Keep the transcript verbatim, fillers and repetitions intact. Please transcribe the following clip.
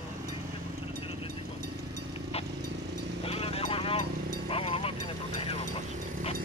cero cero treinta y cuatro. De acuerdo, vamos nomás, tiene protegido los pasos.